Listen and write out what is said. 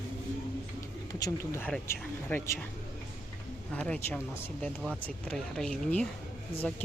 Почому тут греча? Греча. Греча у нас іде 23 гривні за.